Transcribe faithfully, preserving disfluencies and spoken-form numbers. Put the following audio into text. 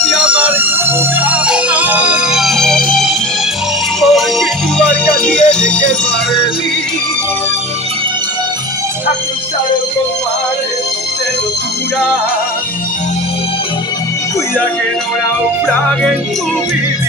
De amargura, porque tu barca tiene que partir a cruzar otros mares de locura. Cuida que no naufrague en tu vida.